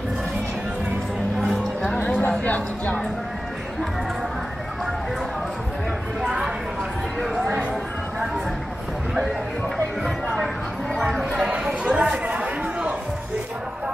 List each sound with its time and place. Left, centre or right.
2.2 s a sound: left
11.0 s chatter: centre
11.5 s chatter: centre